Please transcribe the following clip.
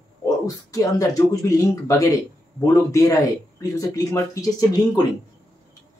और उसके अंदर जो कुछ भी लिंक वगैरह वो लोग दे रहे हैं, प्लीज़ उसे क्लिक मत कीजिए, सिर्फ लिंक को नहीं।